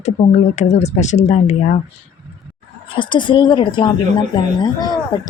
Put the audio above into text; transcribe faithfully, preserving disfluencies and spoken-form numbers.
பொங்கல் வைக்கிறது ஒரு ஸ்பெஷல் தான் இல்லையா? ஃபஸ்ட்டு சில்வர் எடுக்கலாம் அப்படின்னு தான் பிளானு. பட்.